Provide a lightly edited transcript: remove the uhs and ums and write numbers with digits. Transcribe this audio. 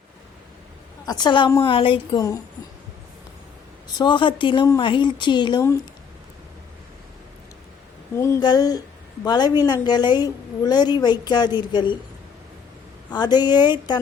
அஸ்ஸலாமு அலைக்கும். சோகத்திலும் மகிழ்ச்சியிலும் உங்கள் பலவீனங்களை உளறி வைக்காதீர்கள். அதையே.